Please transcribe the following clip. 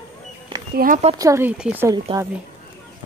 यहाँ पर चल रही थी सरिता अभी।